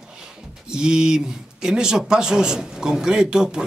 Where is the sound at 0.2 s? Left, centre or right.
Centre.